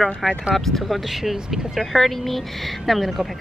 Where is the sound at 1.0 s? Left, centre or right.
Centre.